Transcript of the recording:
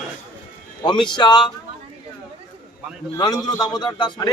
Amit Shah, Narendra Damodar Das.